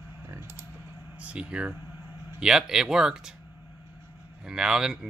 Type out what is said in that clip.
See here. Yep, it worked. And now